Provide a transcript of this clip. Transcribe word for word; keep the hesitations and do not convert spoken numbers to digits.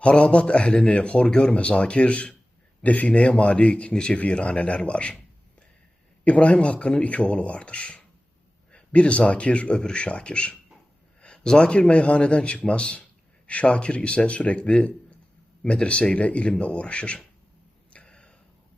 Harabat ehlini hor görme zakir, defineye malik nice viraneler var. İbrahim Hakkı'nın iki oğlu vardır. Biri Zakir, öbürü Şakir. Zakir meyhaneden çıkmaz, Şakir ise sürekli medreseyle, ilimle uğraşır.